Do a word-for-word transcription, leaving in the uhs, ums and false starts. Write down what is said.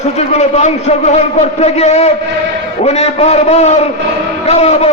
কর্মসূচিগুলোতে অংশগ্রহণ করতে গিয়ে উনি বারবার কারাবরণ।